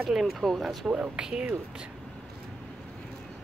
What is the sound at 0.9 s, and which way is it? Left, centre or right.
Speech, right.